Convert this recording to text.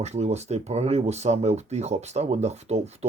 Можливостей прориву саме в тих обставинах, в